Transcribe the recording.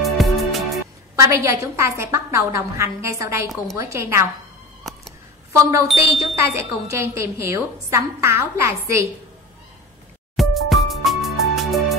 Và bây giờ chúng ta sẽ bắt đầu đồng hành ngay sau đây cùng với Trang nào. Phần đầu tiên chúng ta sẽ cùng Trang tìm hiểu giấm táo là gì.